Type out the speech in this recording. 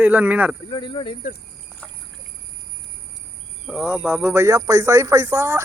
ಇಲ್ಲೊಂದು ಮೀನಾರ್ತ. ಓ ಬಾಬು ಭಯ್ಯ, ಪೈಸಾ ಈ ಪೈಸಾ.